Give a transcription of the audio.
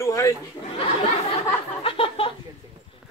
Hai.